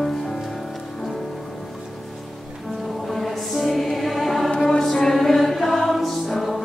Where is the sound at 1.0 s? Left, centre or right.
Centre.